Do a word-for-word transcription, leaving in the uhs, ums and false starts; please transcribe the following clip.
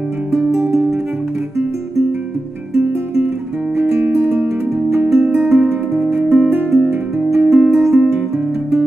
(no speech)